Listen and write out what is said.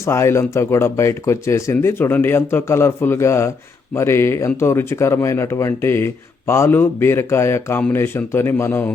Oil అంతా కూడా బయటకు వచ్చేసింది. చూడండి, ఎంతో కలర్ఫుల్గా మరి ఎంతో రుచికరమైనటువంటి పాలు బీరకాయ కాంబినేషన్తో మనం.